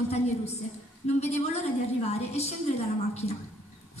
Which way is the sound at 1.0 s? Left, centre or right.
Centre.